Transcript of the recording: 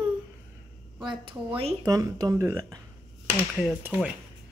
A toy. Don't do that. Okay, a toy.